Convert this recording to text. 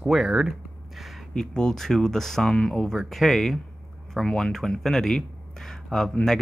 Squared equal to the sum over k from 1 to infinity of